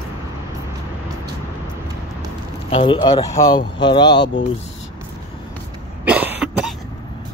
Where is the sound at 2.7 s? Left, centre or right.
Centre.